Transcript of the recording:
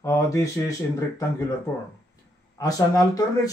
This is in rectangular form. As an alternate